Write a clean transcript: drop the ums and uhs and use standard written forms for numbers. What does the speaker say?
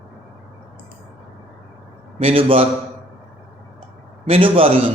Menu bar. Menu ബാറിൽ.